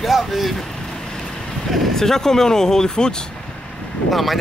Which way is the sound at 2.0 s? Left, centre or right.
Centre.